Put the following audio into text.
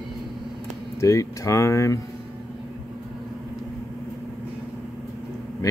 Date, time.